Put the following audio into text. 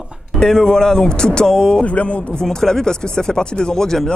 Et me voilà donc tout en haut. Je voulais vous montrer la vue parce que ça fait partie des endroits que j'aime bien.